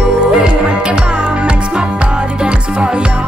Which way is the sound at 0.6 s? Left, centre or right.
Right.